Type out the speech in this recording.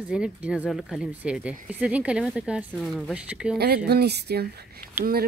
Zeynep dinozorlu kalemi sevdi. İstediğin kaleme takarsın onu. Başı çıkıyormuş ya. Evet, bunu istiyorum. Bunları.